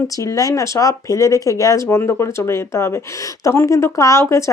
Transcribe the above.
চিল্লাই না, সব ফেলে রেখে গ্যাস বন্ধ করে চলে যেতে হবে। তখন কিন্তু কাউকে।